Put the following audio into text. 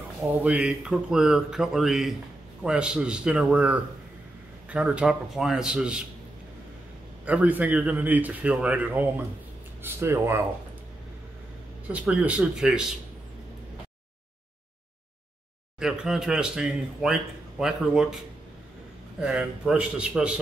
All the cookware, cutlery, glasses, dinnerware, countertop appliances, everything you're going to need to feel right at home and stay a while. Just bring your suitcase. They have contrasting white lacquer look and brushed espresso.